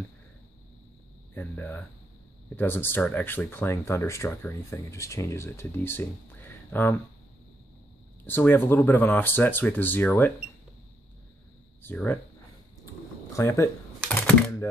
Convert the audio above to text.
And it doesn't start actually playing Thunderstruck or anything. It just changes it to DC. So we have a little bit of an offset, so we have to zero it. Zero it. Clamp it. And